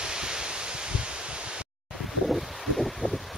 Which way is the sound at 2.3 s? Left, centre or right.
Centre.